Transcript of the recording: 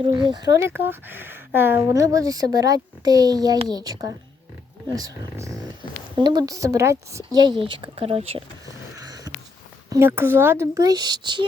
Других роликах вони будуть збирати яєчка. Вони будуть збирати яєчка, короче. На кладбищі.